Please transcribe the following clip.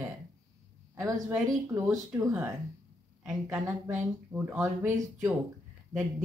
I was very close to her, and Kanakben would always joke that